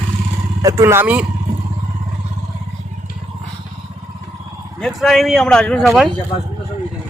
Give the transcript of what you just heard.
একটু নামি। নেক্সট টাইমই আমরা আসবো সবাই।